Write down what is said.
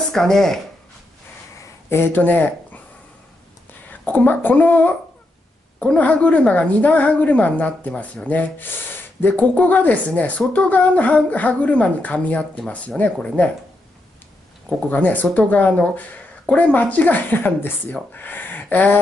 すかね。ここ、この歯車が二段歯車になってますよね。で、ここがですね、外側の歯車に噛み合ってますよね、これね。ここがね、外側の、これ間違いなんですよ。